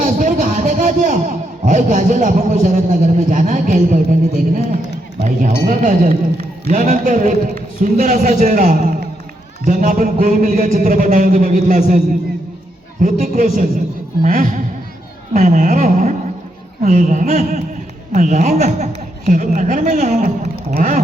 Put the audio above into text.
मजदूर कहाँ दिखा दिया? और काजल, अपन को शरद नगर में जाना है, खेल पैठणी देखना है। भाई, जाऊंगा काजल. यानंतर एक सुंदर असा चेहरा, ज्यांना आपण कोई मिल गया चित्रपटामध्ये बघितला असेल, ऋतिक रोशन. मैं आ रहा हूँ, मुझे जाना है, मैं जाऊंगा, शरद नगर में जाऊंगा। वाह.